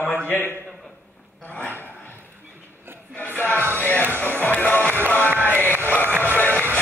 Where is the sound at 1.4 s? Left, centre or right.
Left.